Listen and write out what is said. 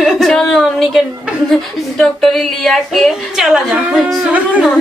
चल ना हमनी के डॉक्टरी लिया के चला जा। सुनो ना।